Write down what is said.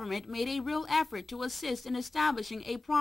Government made a real effort to assist in establishing a